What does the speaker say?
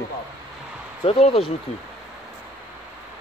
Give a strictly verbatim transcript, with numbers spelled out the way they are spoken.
Co je tohle žlutý?